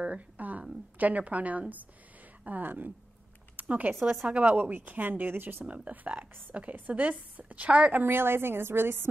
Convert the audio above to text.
Gender pronouns. Okay, so let's talk about what we can do. These are some of the facts. Okay, so this chart I'm realizing is really small.